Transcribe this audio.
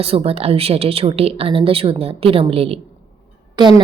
सोबत आयुष्याचे छोटे आनंद शोधण्यात ती रमलेली. त्यांना.